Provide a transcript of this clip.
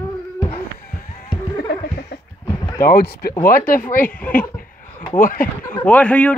Don't what the freak? What are you